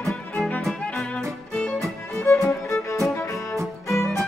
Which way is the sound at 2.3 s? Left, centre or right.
Left.